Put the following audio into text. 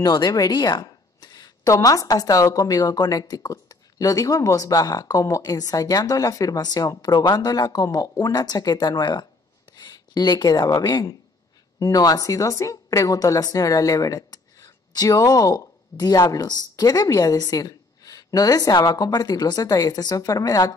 No debería. Tomás ha estado conmigo en Connecticut. Lo dijo en voz baja, como ensayando la afirmación, probándola como una chaqueta nueva. Le quedaba bien. ¿No ha sido así?, preguntó la señora Leverett. Yo... Diablos, ¿qué debía decir? No deseaba compartir los detalles de su enfermedad.